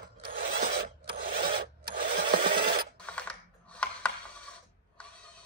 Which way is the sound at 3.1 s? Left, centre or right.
Centre.